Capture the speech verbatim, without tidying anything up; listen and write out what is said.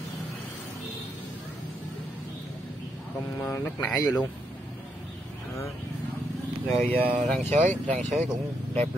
Không nứt nẻ gì luôn. Đó. Rồi răng sới, răng sới cũng đẹp.